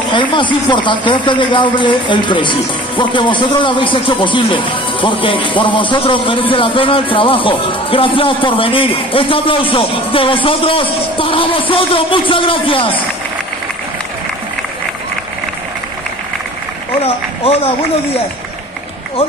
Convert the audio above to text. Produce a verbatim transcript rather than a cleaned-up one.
El más importante, antes de que hable el presi, porque vosotros lo habéis hecho posible, porque por vosotros merece la pena el trabajo. Gracias por venir. Este aplauso de vosotros para vosotros. Muchas gracias. Hola, hola, buenos días. Hola.